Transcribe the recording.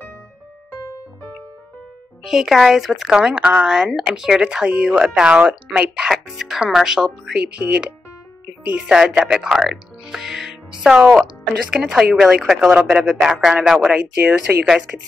Hey guys, what's going on? I'm here to tell you about my PEX commercial prepaid Visa debit card. So I'm just going to tell you really quick a little bit of a background about what I do so you guys could